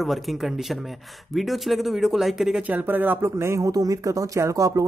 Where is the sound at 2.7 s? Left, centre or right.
Right.